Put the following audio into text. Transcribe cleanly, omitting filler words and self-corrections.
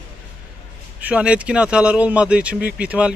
Şu an etkin hatalar olmadığı için büyük bir ihtimal.